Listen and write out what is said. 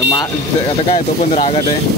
आता काय, तो पण रागात आहे.